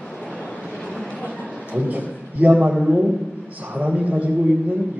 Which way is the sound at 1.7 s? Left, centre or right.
Right.